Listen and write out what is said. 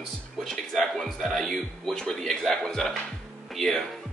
Which exact ones that I use, which were the exact ones that I, yeah.